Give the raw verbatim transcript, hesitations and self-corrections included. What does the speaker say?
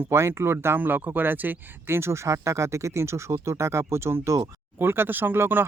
Point load দাম লক্ষ্য করা যাচ্ছে তিনশো ষাট টাকা থেকে তিনশো সত্তর টাকা পর্যন্ত। কলকাতা সংলগ্ন।